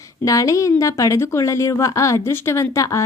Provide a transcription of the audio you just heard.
ನಾಳೆಯಿಂದ ಪಡೆದುಕೊಳ್ಳಲಿರುವ ಆ ಅದೃಷ್ಟವಂತ.